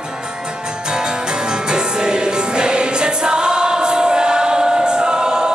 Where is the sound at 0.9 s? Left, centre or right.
Right.